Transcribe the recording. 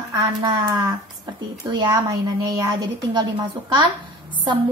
Anak. Seperti itu ya mainannya ya. Jadi tinggal dimasukkan semua.